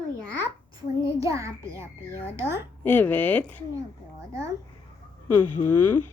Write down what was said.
Yap. Bunu da yapıyordum. Evet. Bunu yapıyordum. Hı.